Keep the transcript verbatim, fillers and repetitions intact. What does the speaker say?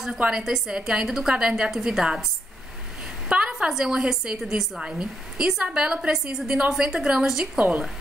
Página quarenta e sete, ainda do caderno de atividades. Para fazer uma receita de slime, Isabela precisa de noventa gramas de cola.